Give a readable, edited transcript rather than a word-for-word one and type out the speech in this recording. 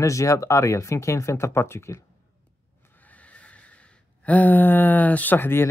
هنا الجهة arrière فين كاين filtre particules. الشرح ديالي.